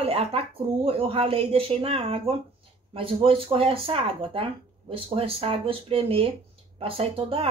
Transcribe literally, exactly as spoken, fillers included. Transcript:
Ela tá crua, eu ralei e deixei na água, mas eu vou escorrer essa água, tá? Vou escorrer essa água, espremer, pra sair toda a